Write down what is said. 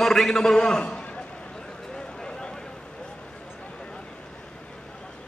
Ring number 1.